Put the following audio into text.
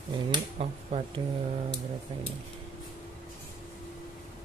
Ini off pada berapa ini?